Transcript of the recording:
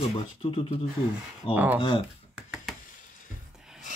Zobacz, tu, tu, tu, tu, tu. O, O. F.